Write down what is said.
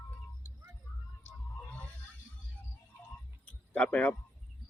จัดไปครับ